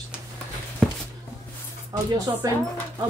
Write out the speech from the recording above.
I'll just open.